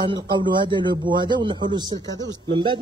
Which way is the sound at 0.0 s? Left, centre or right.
Centre.